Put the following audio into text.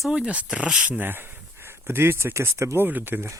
Сьогодні страшне. Подивіться, яке стебло в людини.